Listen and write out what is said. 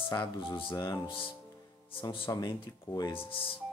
Passados os anos, são somente coisas.